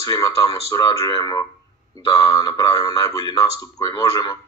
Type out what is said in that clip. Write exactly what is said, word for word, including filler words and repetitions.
Svima tamo surađujemo da napravimo najbolji nastup koji možemo.